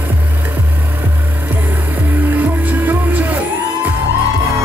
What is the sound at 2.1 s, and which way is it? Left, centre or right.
Music, right.